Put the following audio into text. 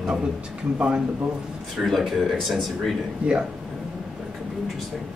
I would combine the both. Through like extensive reading? Yeah. That could be interesting.